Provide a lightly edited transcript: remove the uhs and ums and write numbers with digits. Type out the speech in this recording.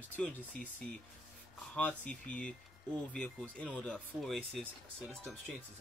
200cc, hard CPU, all vehicles in order, 4 races. So let's jump straight into this.